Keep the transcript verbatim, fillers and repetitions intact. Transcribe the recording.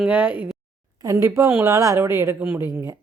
இது கண்டிப்பாக உங்களால் அறுவடை எடுக்க முடியுங்க.